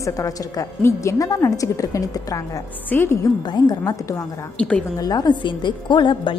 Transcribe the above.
தொலைச்சிருக்க, நீ என்னதான் நினைச்சுக்கிட்டு இருக்கன்னு திட்டுறாங்க. சேடியும் பயங்கரமா திட்டுவாங்கறா. இப்ப இவங்க எல்லாரும் சேர்ந்து கோலை பலி